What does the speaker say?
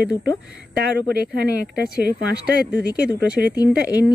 দুটো, তার উপর এখানে একটা ছেড়ে পাঁচটা, দুদিকে দুটো ছেড়ে তিনটা, এর।